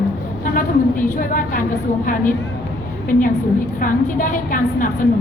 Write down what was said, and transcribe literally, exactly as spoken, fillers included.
ท่านรัฐมนตรีช่วยว่าการกระทรวงพาณิชย์ เป็นอย่างสูงอีกครั้งที่ได้ให้การสนับสนุน